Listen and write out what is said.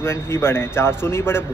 Student ही बढ़े, 400 नहीं बढ़े।